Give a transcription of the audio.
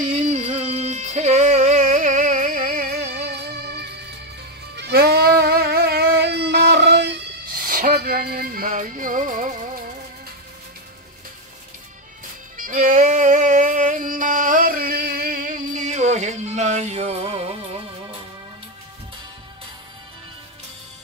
있는데 왜 나를 사랑했나요? 왜 나를 미워했나요?